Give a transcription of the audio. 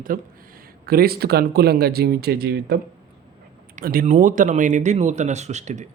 క్రీస్తుకు అనుకూలంగా జీవించే జీవితం, అది నూతనమైనది, నూతన సృష్టిది.